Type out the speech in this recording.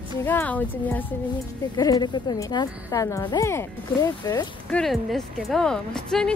達がお家に遊びに来てくれることになったので、クレープ作るんですけど、普通に。